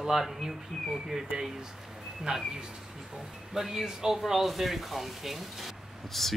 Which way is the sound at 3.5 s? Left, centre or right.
Centre.